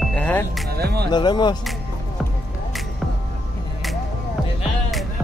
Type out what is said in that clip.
Ajá. Nos vemos. Nos vemos. De nada, de nada.